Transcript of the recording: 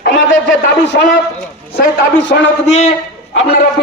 আমাদের যে দাবি সনদ, সেই দাবি সনদ নিয়ে আপনারা।